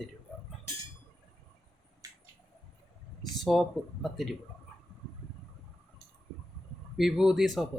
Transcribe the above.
രൂപ. സോപ്പ് 10 രൂപ. വിഭൂതി സോപ്പ്.